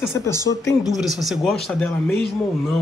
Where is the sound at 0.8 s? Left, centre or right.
Centre.